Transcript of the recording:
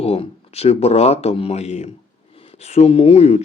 Чи братом моїм, сумуючи.